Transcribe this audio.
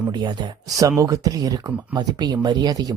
முடியாது. சமூகத்தில் இருக்கும் மதிப்பையும் மரியாதையும்.